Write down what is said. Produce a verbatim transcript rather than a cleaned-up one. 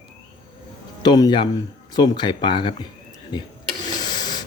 ต้มยำส้มไข่ปลาครับนี่นี่